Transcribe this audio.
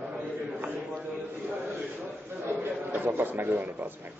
Az akarsz megölni, bazd meg.